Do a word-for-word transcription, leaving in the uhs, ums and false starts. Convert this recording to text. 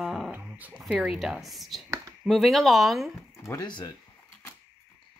Uh, Fairy dust. Moving along. What is it?